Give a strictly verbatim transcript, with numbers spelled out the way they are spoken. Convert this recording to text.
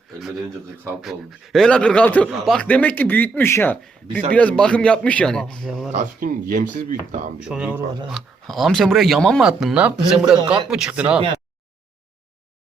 Ölmeden önce kırk altı olmuş. Hele kırk altı. Bak demek ki büyütmüş ha. Bir, biraz Bir santim bakım yapmış yani. Bak yavrular. Kaç gün yemsiz büyüttü abi. Çok yavru var ha. Ağam sen buraya yaman mı attın? Ne yaptın? Sen buraya kat mı çıktın ha?